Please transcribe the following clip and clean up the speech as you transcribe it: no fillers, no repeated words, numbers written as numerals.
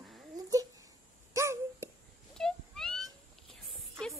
Yes.